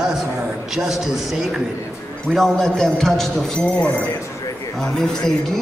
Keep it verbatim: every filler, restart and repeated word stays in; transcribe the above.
Us are just as sacred. We don't let them touch the floor. Um, if they do,